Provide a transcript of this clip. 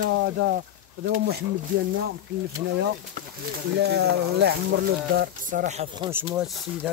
هذا هو محمد ديالنا مكلف هنايا، الله يعمر له الدار الصراحة. franchement هذا السيد.